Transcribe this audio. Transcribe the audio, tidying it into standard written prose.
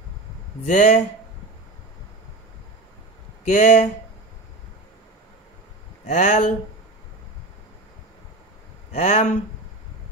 J, K, L, M.